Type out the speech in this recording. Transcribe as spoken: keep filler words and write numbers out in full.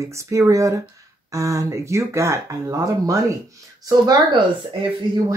Weeks period, and you got a lot of money. So Virgos, if you